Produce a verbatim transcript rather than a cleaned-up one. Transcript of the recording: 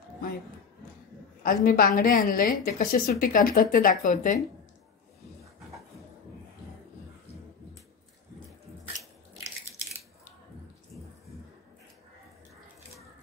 आज मी बांगडे आणले, ते कसे सुटी करतात ते दाखवते.